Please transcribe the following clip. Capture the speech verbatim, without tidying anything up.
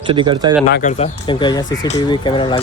ચોદી કરતા હોય તો ના કરતા, કેમ કે અહીંયા સીસીટીવી કેમેરા લાગે.